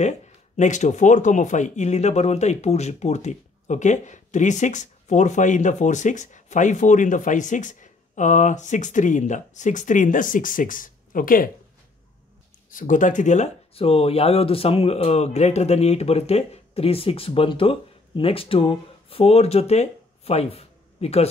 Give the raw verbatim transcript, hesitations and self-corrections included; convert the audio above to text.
Next four comma five ಇಲ್ಲಿಂದ ಬರುವಂಥ ಈ ಪೂರ್ ಪೂರ್ತಿ. Okay, three six four ಫೈಯಿಂದ four six, five ಫೋರಿಂದ five six, six ತ್ರೀಯಿಂದ six ತ್ರೀಯಿಂದ six six. Okay, so ಗೊತ್ತಾಗ್ತಿದೆಯಲ್ಲ? So ಯಾವ್ಯಾವುದು some greater than eight ಬರುತ್ತೆ? Three six ಬಂತು. Next four ಜೊತೆ five, because.